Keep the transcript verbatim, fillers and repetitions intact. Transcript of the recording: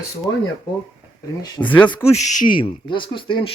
Пересування по приміщенню. В зв'язку з чим? В зв'язку з тим,